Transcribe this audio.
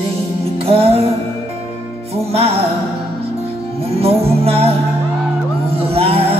Seem to curve for miles, and no night.